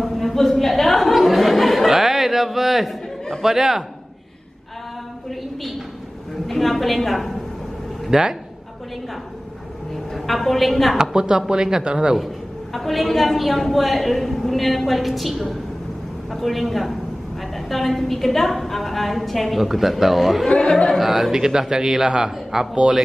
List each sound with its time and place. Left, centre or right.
0.0 s a sound: centre
3.4 s a man's voice: centre
5.3 s a sound: centre
6.4 s a woman's voice: centre
8.1 s a man's voice: centre
9.9 s a woman's voice: centre
11.0 s speech: centre
12.7 s a woman's voice: centre
20.4 s speech: centre
20.9 s a man's voice: centre